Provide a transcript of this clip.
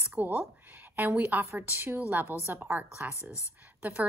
School, and we offer two levels of art classes. The first